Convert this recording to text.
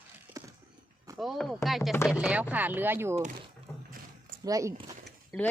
โอ้ใกล้จะเสร็จแล้วค่ะเหลืออีก